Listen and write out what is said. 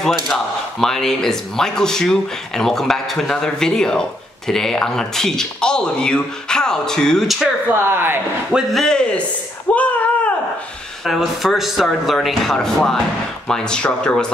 What's up? My name is Michael Hsu and welcome back to another video. Today I'm gonna teach all of you how to chair fly with this. What? When I first started learning how to fly, my instructor was